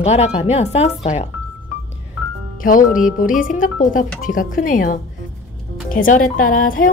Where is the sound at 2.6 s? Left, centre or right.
Left.